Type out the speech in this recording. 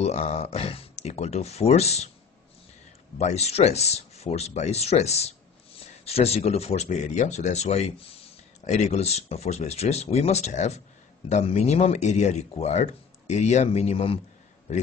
Equal to force by stress, force by stress. Stress equal to force by area. So that's why area equals force by stress. We must have the minimum area required, area minimum.